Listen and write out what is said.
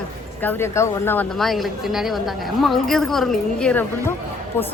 கௌரி அக்காவும் ஒன்றா வந்தோமா, எங்களுக்கு பின்னாடி வந்தாங்க. அம்மா அங்கே எதுக்கு வரணும், இங்கே இரு அப்படின்னு தான்.